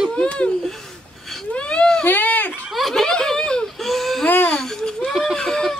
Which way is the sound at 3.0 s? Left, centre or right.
Centre.